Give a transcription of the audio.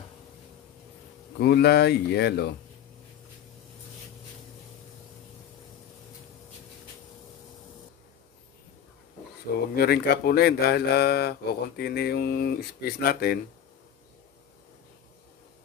Kulay yellow. So huwag nyo rin kapunin dahil kukunti na yung space natin.